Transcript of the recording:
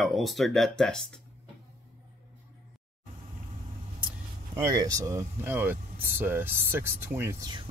I'll start that test. Okay, so now it's 6:23.